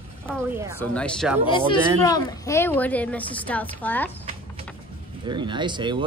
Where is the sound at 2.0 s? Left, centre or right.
Centre.